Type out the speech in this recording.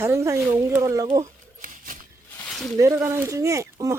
다른 산으로 옮겨가려고 지금 내려가는 중에, 어머.